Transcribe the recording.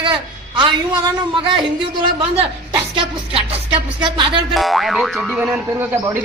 ಆ ಇವ ಅದಾನ ಮಗ ಹಿಂದಿ ಬಂದ ಟಸ್ಕ ಪುಸ್ಕ ಟಸ್ಕ ಪುಸ್ಕ ಅಂತ ಮಾತಾಡ್ತಾನೆ. चड्डी बनियान पहन के बॉडी।